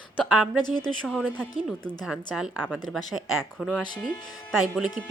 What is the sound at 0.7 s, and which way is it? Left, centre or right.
Speech, centre.